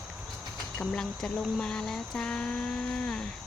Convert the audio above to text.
กำลังจะลงมาแล้วจ้า